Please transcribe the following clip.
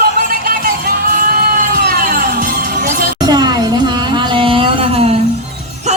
ปรบมือดังๆเลยค่ะ ได้นะคะ มาแล้วนะคะ